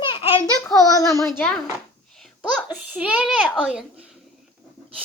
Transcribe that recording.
Evde kovalamaca. Bu süreli oyun.